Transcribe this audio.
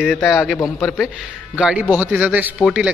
देता है आगे बम्पर पे। गाड़ी बहुत ही ज़्यादा स्पोर्टी।